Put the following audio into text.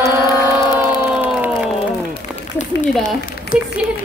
좋습니다. 섹시.